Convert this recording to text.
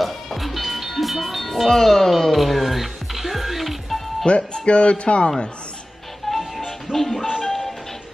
Whoa. Let's go, Thomas.